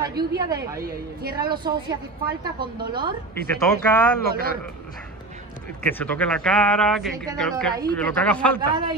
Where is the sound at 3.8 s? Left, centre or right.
Centre.